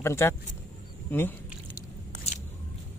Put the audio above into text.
Pencet ini.